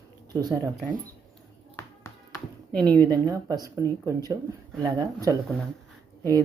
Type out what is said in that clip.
చూసారా ఫ్రెండ్స్, నేను ఈ విధంగా పసుపుని కొంచెం ఇలాగా చల్లుకున్నాను.